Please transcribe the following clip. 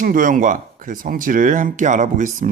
도형과 그 성질을 함께 알아보겠습니다.